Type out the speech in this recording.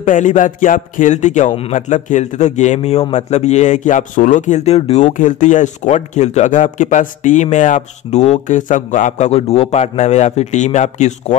पहली बात कि आप खेलते क्या हो, मतलब खेलते तो गेम ही हो, मतलब ये है कि आप सोलो खेलते हो, डुओ खेलते हो या स्क्वाड खेलते हो। अगर आपके पास टीम है, आप डुओ के साथ आपका कोई डुओ पार्टनर है या फिर टीम है आपकी स्क्वाड।